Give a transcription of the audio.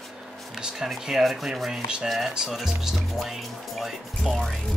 Just kind of chaotically arrange that so it isn't just a plain, white, boring